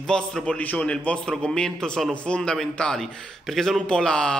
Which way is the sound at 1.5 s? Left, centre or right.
Centre.